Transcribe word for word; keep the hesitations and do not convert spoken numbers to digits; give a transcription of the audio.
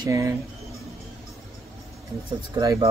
And subscribe.